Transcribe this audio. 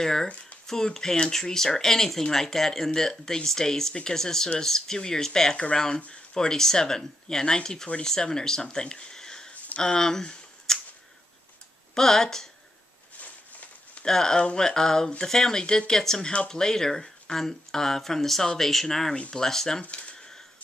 Food pantries or anything like that in these days, because this was a few years back, around 47, yeah, 1947 or something. But the family did get some help later on from the Salvation Army, bless them.